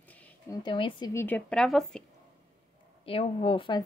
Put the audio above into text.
Então, esse vídeo é pra você. Eu vou fazer.